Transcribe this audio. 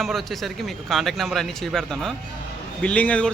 Number వచ్చేసరికి మీకు contact number అన్నీ చూపెడతాను. బిల్డింగ్ అది కూడా.